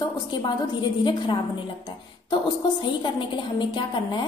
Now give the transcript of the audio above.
तो उसके बाद वो धीरे धीरे खराब होने लगता है। तो उसको सही करने के लिए हमें क्या करना है?